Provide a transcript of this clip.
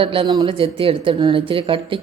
എല്ലാം നമ്മൾ ചെത്തി എടുത്തിട്ടുണ്ട്. ഇച്ചിരി കട്ടി.